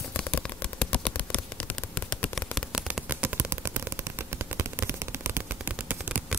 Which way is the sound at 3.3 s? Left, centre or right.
Right.